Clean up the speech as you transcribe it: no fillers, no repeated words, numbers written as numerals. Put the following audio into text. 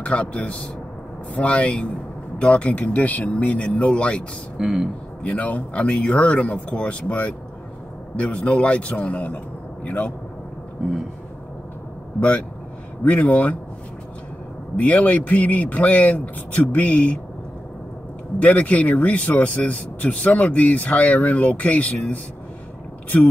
Helicopters flying dark in condition, meaning no lights. You know, I mean, you heard them, of course, but there was no lights on them, you know? But reading on, the LAPD planned to be dedicating resources to some of these higher end locations to